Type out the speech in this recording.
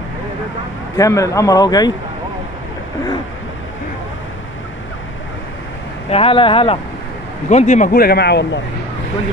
كامل القمر اهو جاي. يا هلا يا هلا. جندي مجهول يا جماعة والله، جندي.